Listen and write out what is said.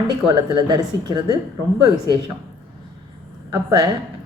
கோலத்தில் தரிசிக்கிறது ரொம்ப விசேஷம். அப்போ.